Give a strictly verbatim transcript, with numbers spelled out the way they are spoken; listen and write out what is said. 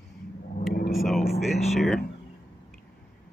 Got this old fish here.